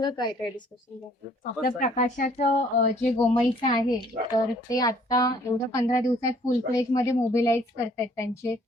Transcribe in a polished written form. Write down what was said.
काय काय डिस्कशन झालं? आपलं प्रकाशाचं जे गोमईचं आहे, तर ते आता एवढं 15 दिवसात फुल फ्लेजमध्ये मोबिलाइज करतायत त्यांचे.